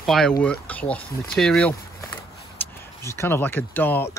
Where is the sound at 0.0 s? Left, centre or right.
Centre.